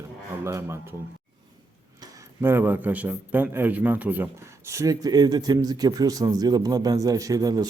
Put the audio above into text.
Allah'a emanet olun. Merhaba arkadaşlar, ben Ercüment Hocam. Sürekli evde temizlik yapıyorsanız ya da buna benzer şeylerle